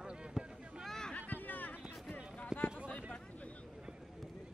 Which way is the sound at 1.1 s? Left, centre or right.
Left.